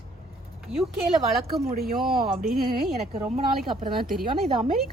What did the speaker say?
யூகேல வளர்க்க முடியும் அப்படின்னு எனக்கு ரொம்ப நாளைக்கு அப்புறம் தான் தெரியும். ஆனால் இது அமெரிக்கா.